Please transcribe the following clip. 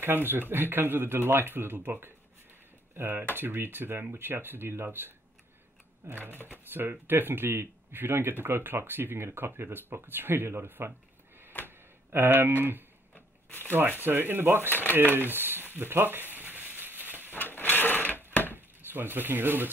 It comes with a delightful little book to read to them, which he absolutely loves. So definitely, if you don't get the Groclock, see if you can get a copy of this book. It's really a lot of fun. Right, so in the box is the clock. This one's looking a little bit